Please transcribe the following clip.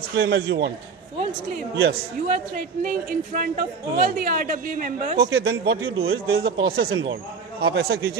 Claim as you want. False claim? Yes. You are threatening in front of all the RWA members. Okay, then what you do is there is a process involved. आप ऐसा कीजिए।